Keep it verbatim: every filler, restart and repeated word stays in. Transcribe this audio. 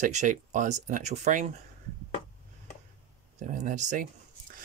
Take shape as an actual frame. Zoom in there to see.